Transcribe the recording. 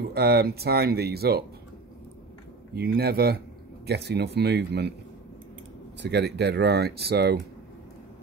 Time these up, you never get enough movement to get it dead right, so.